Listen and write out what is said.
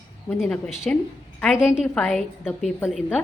ಮುಂದಿನ question, identify the people in the.